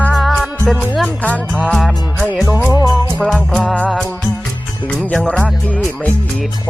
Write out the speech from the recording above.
านเป็นเหมือนทางผ่านให้น้องพลางพลาง ถึงยังรักที่ไม่กีดข